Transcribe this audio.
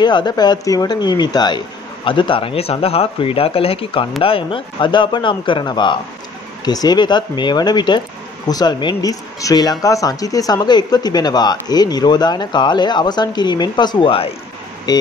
අද පැවැත්වීමට නියමිතයි. අද තරගය සඳහා ක්‍රීඩා කළ හැකි කණ්ඩායම අද අප නම් කරනවා. කෙසේ වෙතත් මේ වන විට කුසල් මෙන්ඩිස් ශ්‍රී ලංකා සංචිතය සමග එක්ව තිබෙනවා. ඒ නිරෝධායන කාලය අවසන් කිරීමෙන් පසුවයි. ඒ